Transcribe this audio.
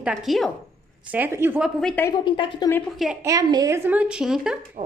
Tá aqui, ó, certo? E vou aproveitar e vou pintar aqui também, porque é a mesma tinta, ó.